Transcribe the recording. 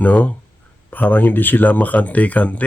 No? Parang hindi sila makante-kante.